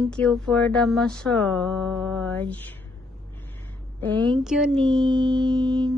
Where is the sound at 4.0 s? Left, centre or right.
Centre.